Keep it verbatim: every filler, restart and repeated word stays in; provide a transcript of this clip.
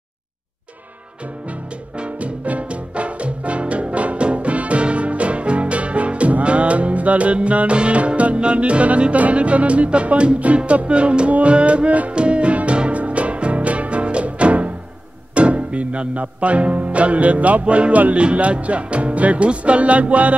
Ándale, nanita, nanita, nanita, nanita, nanita, Panchita, pero muévete. Mi nana Pancha le da vuelo a lilacha, le gusta la guara.